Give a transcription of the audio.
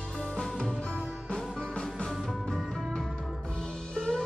(no speech)